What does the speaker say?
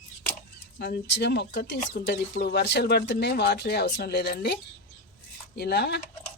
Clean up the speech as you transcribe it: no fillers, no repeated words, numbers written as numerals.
మంచిగా మొక్క తీసుకుంటుంది. ఇప్పుడు వర్షాలు పడుతున్నాయి, వాటరే అవసరం లేదండి. ఇలా.